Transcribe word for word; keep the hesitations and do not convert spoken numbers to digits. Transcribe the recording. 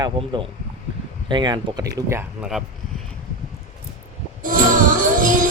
พร้อมส่ง ใช้งานปกติทุกอย่างนะครับ